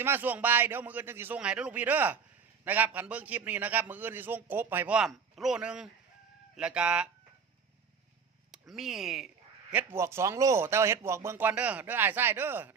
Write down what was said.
มาช่วงบ่าย เดี๋ยวมื้ออื่นจั่งสิส่งให้เด้อลูกพี่เด้อ นะครับ คันเบิ่งคลิปนี้นะครับ มื้ออื่นสิส่งกบให้พร้อม โลหนึ่ง แล้วก็มีเห็ดปวก 2 โล แต่ว่าเห็ดปวกเบิ่งก่อนเด้อ เด้ออ้ายชายเด้อ